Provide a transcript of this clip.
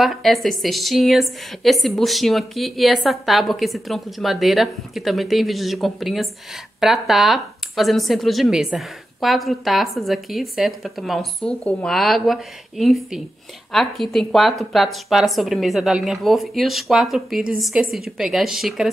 Essas cestinhas, esse buchinho aqui e essa tábua aqui, esse tronco de madeira, que também tem vídeos de comprinhas, pra tá fazendo centro de mesa. 4 taças aqui, certo? Pra tomar um suco ou uma água, enfim. Aqui tem 4 pratos para a sobremesa da linha Wolff e os 4 pires, esqueci de pegar as xícaras.